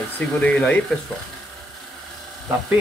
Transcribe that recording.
Segurei ele aí, pessoal. Tá.